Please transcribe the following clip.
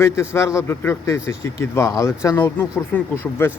Вийти сверла до 3000, тільки два, але це на одну форсунку, щоб ви.